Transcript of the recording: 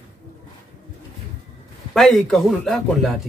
Ɓay ka huluɗaa kon laati.